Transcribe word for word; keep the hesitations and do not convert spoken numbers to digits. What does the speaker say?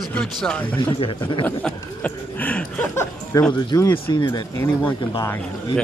Good side. There was a junior senior that anyone can buy in.